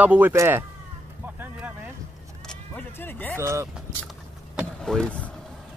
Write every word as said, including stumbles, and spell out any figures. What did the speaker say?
Double whip air. Fuck, don't do that, man. Where's it to get? What's up? Boys.